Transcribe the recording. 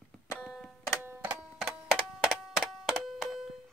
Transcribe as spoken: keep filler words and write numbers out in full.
(no speech)